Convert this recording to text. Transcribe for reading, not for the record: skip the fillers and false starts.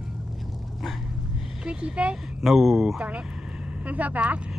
Can we keep it? No. Darn it. Can we go back?